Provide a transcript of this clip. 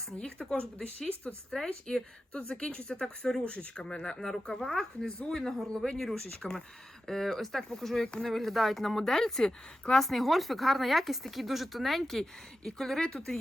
Їх також буде 6, тут стрейч, і тут закінчується так все рюшечками на рукавах, внизу і на горловині рюшечками. Ось так покажу, як вони виглядають на модельці. Класний гольфик, гарна якість, такий дуже тоненький, і кольори тут.